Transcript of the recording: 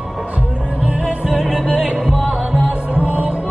Кыргыз өлбөйт, Манас.